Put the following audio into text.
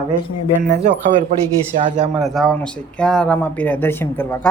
વૈષ્ણવી બેનને જો ખબર પડી ગઈ છે આજે અમારે જવાનું છે ક્યાં રામાપીરે દર્શન કરવા.